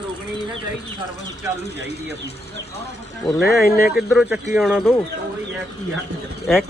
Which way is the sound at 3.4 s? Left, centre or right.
Left.